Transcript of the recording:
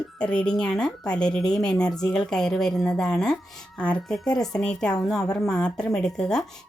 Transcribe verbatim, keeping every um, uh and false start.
Reading ആണ്. പലരുടെയും എനർജികൾ കയറി വരുന്നതാണ്. ആർക്കൊക്കെ റെസനേറ്റ് ആവുന്നു അവർ മാത്രം എടുക്കുക.